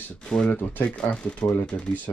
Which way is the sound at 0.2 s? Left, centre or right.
Centre.